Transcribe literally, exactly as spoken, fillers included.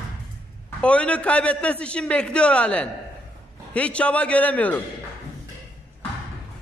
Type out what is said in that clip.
Oyunu kaybetmesi için bekliyor halen. Hiç çaba göremiyorum.